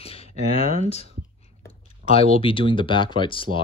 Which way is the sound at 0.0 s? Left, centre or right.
Left.